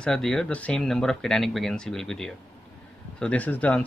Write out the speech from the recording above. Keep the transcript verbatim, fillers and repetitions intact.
are there, the same number of cationic vacancy will be there. So this is the answer.